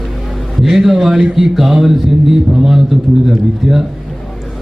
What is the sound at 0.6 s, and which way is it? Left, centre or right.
A man's voice, centre.